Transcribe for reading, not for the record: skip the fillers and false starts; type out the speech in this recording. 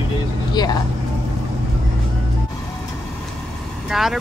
Yeah. Got her.